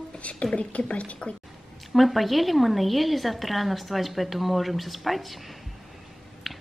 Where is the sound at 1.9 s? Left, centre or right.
Centre.